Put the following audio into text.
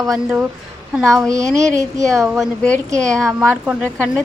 ಒಂದು ನಾವು ಏನೇ ರೀತಿಯ ಒಂದು ಬೇಡಿಕೆ ಮಾಡ್ಕೊಂಡ್ರೆ ಖಂಡಿತ.